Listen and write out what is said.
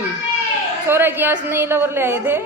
छोरे की आज नई लवर ले आए थे।